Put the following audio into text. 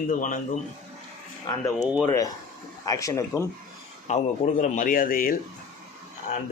வணங்கும் அந்த ஒவ்வொரு ஆக்ஷனுக்கும் அவங்க கொடுக்குற மரியாதையில் அந்த.